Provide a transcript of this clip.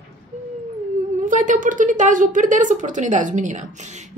Não vai ter oportunidade, vou perder essa oportunidade, menina.